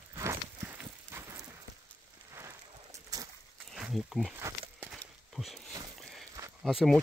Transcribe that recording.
Y como, pues, hace mucho.